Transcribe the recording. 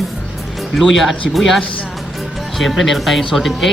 Luya at sibuyas. Siyempre, meron tayong salted egg.